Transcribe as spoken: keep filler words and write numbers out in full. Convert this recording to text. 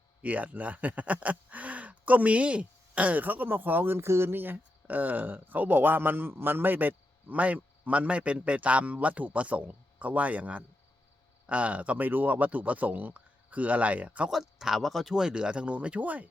เกลียดนะ ก็มี เออเขาก็มาขอเงินคืนนี่ไง เออเขาบอกว่ามันมันไม่ไปไม่มันไม่เป็นไปตามวัตถุประสงค์เขาว่าอย่างนั้น เออก็ไม่รู้ว่าวัตถุประสงค์คืออะไรเขาก็ถามว่าเขาช่วยเหลือทางนู้นไม่ช่วย